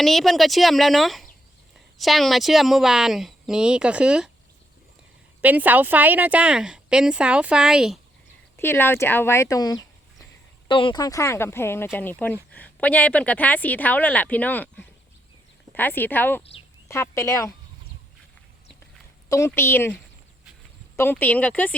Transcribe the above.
อันนี้เพิ่นก็เชื่อมแล้วเนาะ ช่างมาเชื่อมเมื่อวานนี้ก็คือ เป็นเสาไฟนะจ้าเป็นเสาไฟ ที่เราจะเอาไว้ตรงข้างๆกำแพงนะจ๊ะนี่พ่อใหญ่เพิ่นกระทาสีเทาแล้วล่ะพี่น้อง ทาสีเทาทับไปแล้ว ตรงตีนก็คือ